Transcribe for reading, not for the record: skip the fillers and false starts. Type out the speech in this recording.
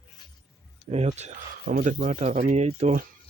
এই হচ্ছে আমাদের মাঠ। আর আমি এই তো।